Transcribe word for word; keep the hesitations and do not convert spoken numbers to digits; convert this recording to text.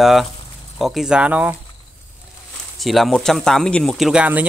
Có cái giá nó chỉ là một trăm tám mươi nghìn một ki lô gam thôi nhé.